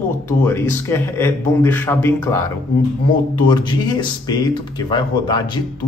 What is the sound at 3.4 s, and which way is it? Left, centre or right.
A man's voice, centre.